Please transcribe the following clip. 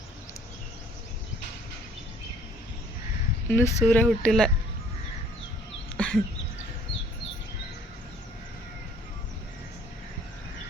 ಇನ್ನೂ ಸೂರ್ಯ ಹುಟ್ಟಿಲ್ಲ.